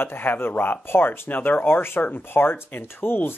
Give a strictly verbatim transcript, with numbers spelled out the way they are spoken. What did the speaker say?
To have the right parts. Now there are certain parts and tools.